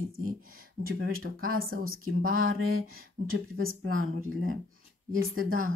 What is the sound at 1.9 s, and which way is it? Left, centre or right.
Speech, right.